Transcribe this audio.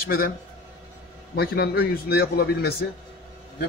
Geçmeden makinenin ön yüzünde yapılabilmesi ve